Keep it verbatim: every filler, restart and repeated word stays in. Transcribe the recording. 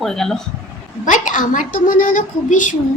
পড়ে গেল। বাট আমার তো মনে হলো খুবই সুন্দর।